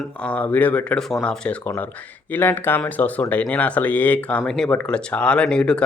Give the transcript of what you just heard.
Video పెట్టాడు, phone off చేసుకున్నారు. ఇలాంటి కామెంట్స్ వస్తుంటాయి. నేను అసలు ఏ కామెంట్ని పట్టుకోలేదు. చాలా నెగిటివ్.